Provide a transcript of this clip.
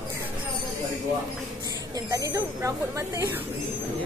Yang tadi tu rambut mata.